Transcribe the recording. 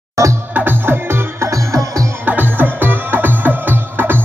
हम मिलके न होंगे जुदा।